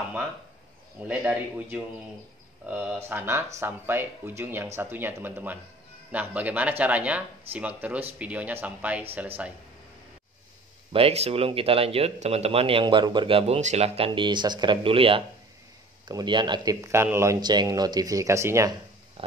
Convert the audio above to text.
Sama, mulai dari ujung sana sampai ujung yang satunya teman-teman. Nah, bagaimana caranya? Simak terus videonya sampai selesai. Baik, sebelum kita lanjut, teman-teman yang baru bergabung silahkan di subscribe dulu ya. Kemudian aktifkan lonceng notifikasinya.